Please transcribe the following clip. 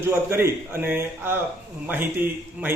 રજૂઆત કરી અને આ માહિતી.